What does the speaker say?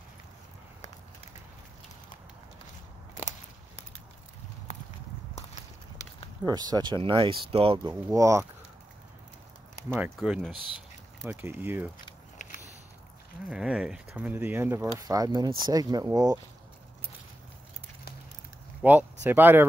You are such a nice dog to walk. My goodness, look at you. All right, coming to the end of our 5-minute segment, Walt. Walt, say bye to everybody.